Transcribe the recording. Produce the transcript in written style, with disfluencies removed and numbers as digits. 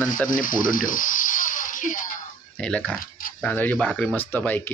नंतर फोडून ठेव. याला खा तांदळाची भाकरी मस्त पैकी.